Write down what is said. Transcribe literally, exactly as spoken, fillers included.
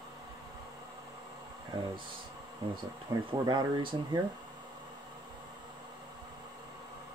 Has, what is it, twenty-four batteries in here?